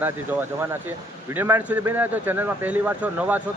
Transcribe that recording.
હરાજી જોવા જવાના છે. વિડીયો એન્ડ સુધી બન્યા તો ચેનલમાં પહેલી વાર છો, નવા છો.